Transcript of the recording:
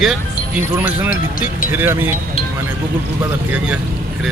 ইনফরমেশনের ভিত্তিক হেরে আমি মানে গোকুলপুর বাজার থেকে গিয়ে হেরে।